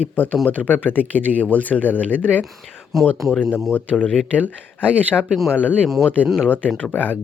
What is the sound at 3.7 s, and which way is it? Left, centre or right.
Speech, left.